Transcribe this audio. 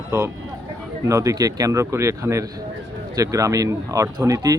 তো নদীকে কেন্দ্র করে এখানের যে গ্রামীণ অর্থনীতি।